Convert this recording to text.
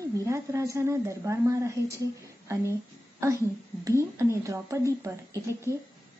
વિરાટ રાજાના દરબારમાં રહે છે અને અહીં ભીમ અને દ્રૌપદી પર, એટલે કે